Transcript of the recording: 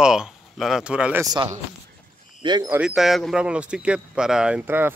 La naturaleza. Bien, ahorita ya compramos los tickets para entrar a